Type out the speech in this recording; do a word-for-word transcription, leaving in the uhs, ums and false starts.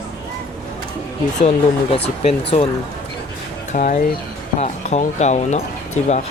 อยู่โซนลุ่มก็สิเป็นโซน ขายพระของเก่าเนาะที่ว่า